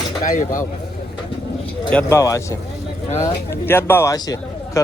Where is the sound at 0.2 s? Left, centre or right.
Left.